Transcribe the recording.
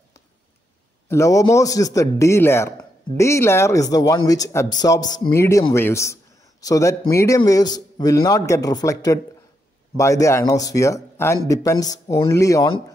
Lowermost is the D layer. D layer is the one which absorbs medium waves, so that medium waves will not get reflected by the ionosphere and depends only on